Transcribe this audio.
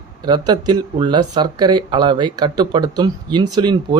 இரத்தத்தில் உள்ள சர்க்கரை அளவை கட்டுப்படுத்தும் இன்சுலின் போல்.